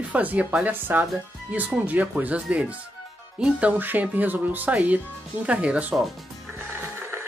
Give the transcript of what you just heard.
Fazia palhaçada e escondia coisas deles. Então Shemp resolveu sair em carreira solo.